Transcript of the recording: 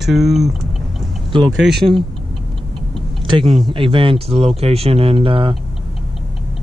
To the location, taking a van to the location, and